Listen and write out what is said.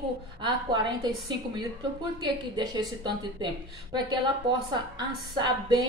A 45 minutos. Por que que deixa esse tanto de tempo? Para que ela possa assar bem.